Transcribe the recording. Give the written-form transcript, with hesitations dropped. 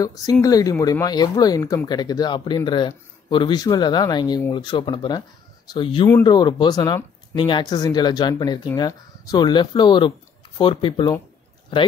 Single ID மூலிமா எவ்வளோ income கிடைக்குது அப்படின்ற ஒரு விஷுவலை தான் நான் இங்கே உங்களுக்கு ஷோ பண்ண போகிறேன். ஸோ யூன்ற ஒரு பர்சனாக நீங்கள் ஆக்சஸ் இந்தியாவில் ஜாயின் பண்ணியிருக்கீங்க. ஸோ லெஃப்டில் ஒரு 4 பீப்புளும் ரைட்.